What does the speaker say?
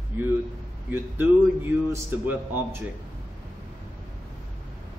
You do use the word object.